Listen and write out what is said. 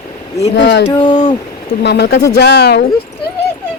দুষ্টু, তুমি মামার কাছে যাও।